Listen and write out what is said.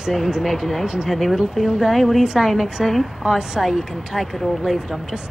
Maxine's imagination's had their little field day. What do you say, Maxine? I say you can take it or leave it. I'm just